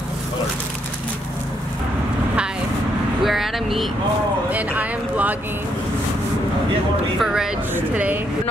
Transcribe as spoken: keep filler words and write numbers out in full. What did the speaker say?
Hi, we're at a meet and I am vlogging for Reg today.